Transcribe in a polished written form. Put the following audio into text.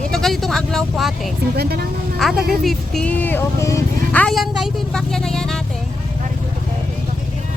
Ito ganitong aglaw po, ate. 50 lang naman. Ah, taga 50. Okay. Ah, yung Dieffenbachia na yan, ate.